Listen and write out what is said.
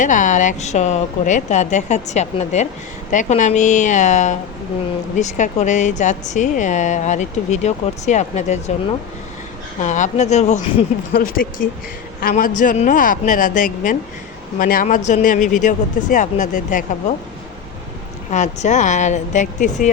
আর 100 করে। তা দেখাচ্ছি আপনাদের। তো এখন আমি রিক্সা করে যাচ্ছি আর একটু ভিডিও করছি আপনাদের জন্য। আপনাদের বলতে কি, আমার জন্য আপনারা দেখবেন, মানে আমার জন্য আমি ভিডিও করতেছি, আপনাদের দেখাবো। আচ্ছা, আর দেখতেছি।